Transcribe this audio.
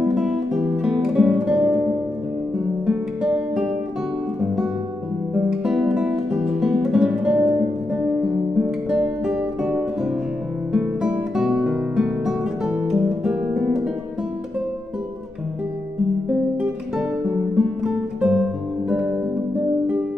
(no speech)